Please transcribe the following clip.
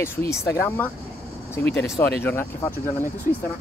Su Instagram, seguite le storie che faccio giornalmente su Instagram.